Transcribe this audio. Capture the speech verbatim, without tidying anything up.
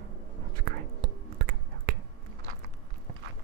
It's great. It's gonna be okay.